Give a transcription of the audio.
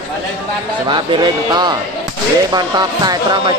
សេវាពីរាជបន្ត រាជបន្តខ្សែត្រង់មក។